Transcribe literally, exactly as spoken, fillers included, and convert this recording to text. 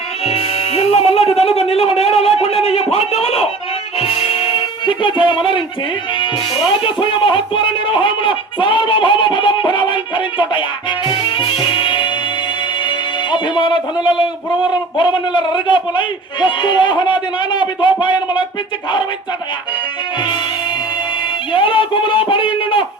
నిన్న మల్లటి తలుగు నిలువ నేడ లేకుండా ఈ పాండవులు దిగ్విజయమనరించి రాజసూయ మహత్వర నిర్వహణమున సార్వభౌమ పదంభున అలంకరించుటయా. అభిమాన ధనులలో బురవనుల రరుగాపులై వస్తు వాహనాది నానా విధోపాయనములు అర్పించి గౌరవించటయా. ఏ లోకములో పడి ఉండిన.